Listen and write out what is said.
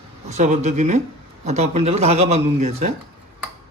अशा पद्धतीने आता आपण त्याला धागा बांधून घ्यायचा आहे.